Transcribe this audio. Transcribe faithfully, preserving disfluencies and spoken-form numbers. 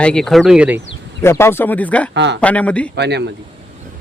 आहे की खरडून गेले. या पावसामध्येच का? हा. पाण्यामध्ये? पाण्यामध्ये.